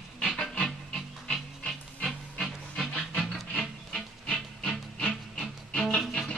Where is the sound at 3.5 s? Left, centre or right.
Centre.